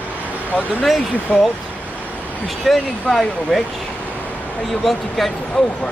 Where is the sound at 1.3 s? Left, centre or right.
Left.